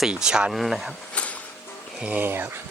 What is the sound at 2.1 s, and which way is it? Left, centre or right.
Speech, right.